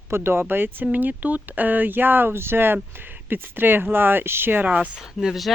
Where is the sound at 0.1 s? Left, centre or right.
Right.